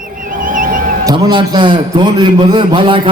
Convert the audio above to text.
தமிழ்நாட்டில் தோல்வி என்பது பாஜக.